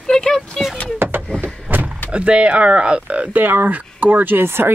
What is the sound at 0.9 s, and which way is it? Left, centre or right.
Vehicle, right.